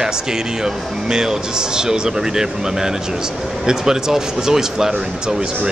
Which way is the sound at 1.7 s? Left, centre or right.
Centre.